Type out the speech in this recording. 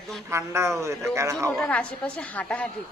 একদম ঠান্ডা হয়ে থাকে আর হাওয়া। লোকজন ওটার আশেপাশে হাঁটাহাঁটি।